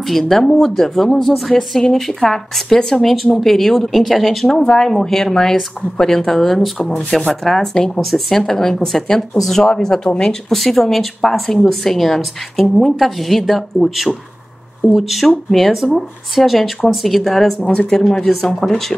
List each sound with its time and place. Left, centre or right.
0.0 s a woman's voice: centre
10.5 s a woman's voice: centre
17.7 s speech: centre
18.0 s a woman's voice: centre